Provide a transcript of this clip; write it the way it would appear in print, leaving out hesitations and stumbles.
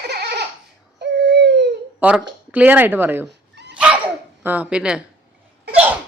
Clear ആയിട്ട് പറയൂ. ആ, പിന്നെ.